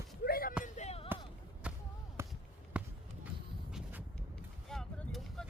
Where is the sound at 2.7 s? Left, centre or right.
Centre.